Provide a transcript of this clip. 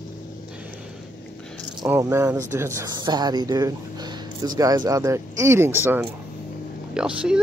Oh man, this dude's a fatty, dude. This guy's out there eating, son. Y'all see